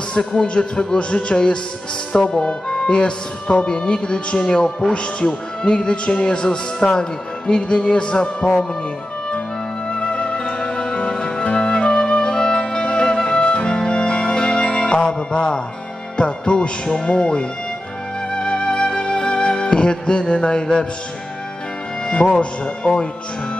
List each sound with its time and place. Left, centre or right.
0.2 s speech: left
9.8 s music: left
16.2 s speech: left
17.1 s speech: left
18.3 s music: left
22.1 s speech: left